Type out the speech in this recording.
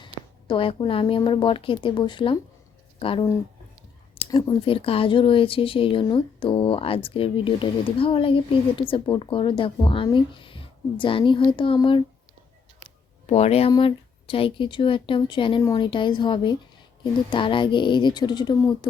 তো এখন আমি আমার বর খেতে বসলাম, কারণ এখন ফের কাজও রয়েছে সেই জন্য। তো আজকের ভিডিওটা যদি ভালো লাগে প্লিজ একটু সাপোর্ট করো। দেখো আমি জানি হয়তো আমার পরে আমার চাই কিছু একটা চ্যানেল মনিটাইজ হবে, কিন্তু তার আগে এই যে ছোটো ছোটো মুহূর্ত।